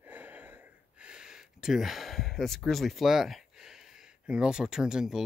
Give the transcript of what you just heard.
That's Grizzly Flat, and it also turns into the